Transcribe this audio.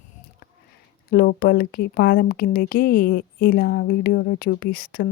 లోపలికి పాదం కిందకి ఇలా వీడియోలో చూపిస్తున్నా.